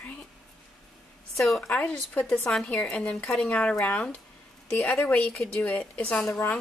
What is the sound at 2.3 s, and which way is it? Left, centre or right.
A woman's voice, centre.